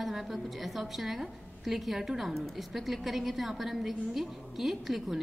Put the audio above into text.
हमारे पास कुछ ऐसा ऑप्शन आएगा, click here to download. इस पर क्लिक करेंगे तो यहाँ पर हम देखेंगे कि ये क्लिक होने।